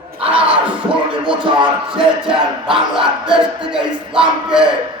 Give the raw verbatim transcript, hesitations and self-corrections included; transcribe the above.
আর ষোলোটি বছর চেয়েছেন বাংলাদেশ থেকে ইসলামকে।